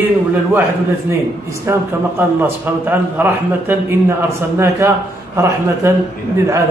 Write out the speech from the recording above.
ولا الواحد ولا اثنين. الإسلام كما قال الله سبحانه وتعالى رحمة، إنا أرسلناك رحمة للعالمين.